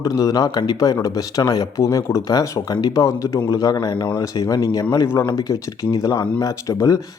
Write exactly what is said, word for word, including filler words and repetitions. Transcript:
இருந்ததுன்னா கண்டிப்பாக என்னோட பெஸ்ட்டை நான் எப்பவுமே கொடுப்பேன். ஸோ கண்டிப்பாக வந்துட்டு உங்களுக்காக நான் என்ன வேணாலும் செய்வேன். நீங்கள் என் மேலே இவ்வளோ நம்பிக்கை வச்சிருக்கீங்க, இதெல்லாம் அன்மேட்சபிள்.